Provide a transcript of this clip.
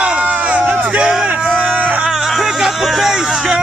Let's do this! Pick up the pace, girl!